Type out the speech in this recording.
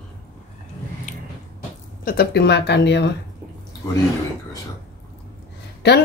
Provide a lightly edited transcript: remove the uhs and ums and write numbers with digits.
Tetap dimakan dia mah. What are you doing, Carissa? Don't.